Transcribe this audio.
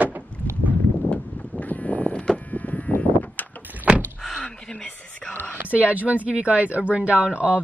I'm gonna miss this car. So yeah, I just wanted to give you guys a rundown of